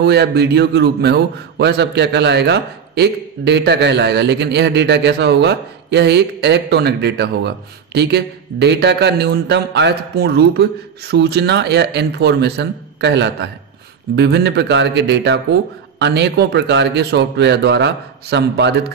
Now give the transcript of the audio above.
हो या वीडियो के रूप में हो, वह सब क्या कहलाएगा, एक डेटा कहलाएगा। लेकिन यह डेटा कैसा होगा, यह एक इलेक्ट्रॉनिक डेटा होगा। ठीक है, डेटा का न्यूनतम अर्थपूर्ण रूप सूचना या इंफॉर्मेशन कहलाता है। विभिन्न प्रकार के डेटा को अनेकों प्रकार के सॉफ्टवेयर द्वारा संपादित।